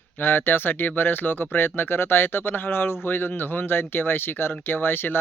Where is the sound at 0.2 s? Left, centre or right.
Left.